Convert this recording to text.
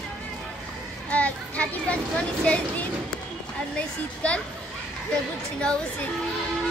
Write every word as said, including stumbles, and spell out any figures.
Thirty first মানে শেষ দিন আর নেই শীতকাল, তো ঘুরছি নবসে।